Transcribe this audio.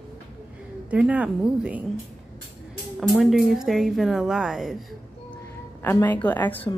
They're not moving. I'm wondering if they're even alive. I might go ask for